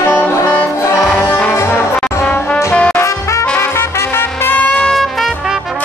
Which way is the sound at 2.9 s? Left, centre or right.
Left.